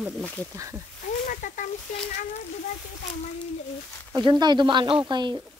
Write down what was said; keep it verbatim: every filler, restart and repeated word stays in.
Ba't makita? Ay, matatamis yan na ano, di ba tita, maliliit. O, doon tayo dumaan, oh, kay.